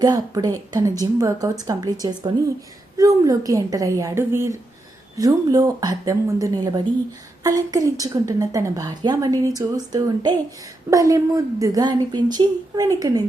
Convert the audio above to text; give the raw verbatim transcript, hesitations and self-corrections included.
అప్పుడే తన gym workouts complete చేసుకొని రూమ్లోకి ఎంటర్ అయ్యాడు వీర్. రూమ్లో అద్దం ముందు నిలబడి అలంకరించుకుంటున్న తన భార్యామణిని చూస్తూ ఉంటే భలే ముద్దుగా అనిపించి వెనుక నుంచి.